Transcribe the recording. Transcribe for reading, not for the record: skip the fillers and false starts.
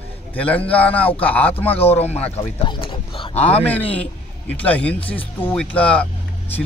తెలంగాణ ఒక ఆత్మగౌరవం మన కవిత. ఆమెని ఇట్లా హింసిస్తూ ఇట్లా.